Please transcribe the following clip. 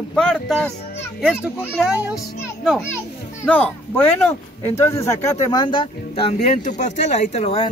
Compartas. ¿Es tu cumpleaños? No. No. Bueno, entonces acá te manda también tu pastel. Ahí te lo vayan.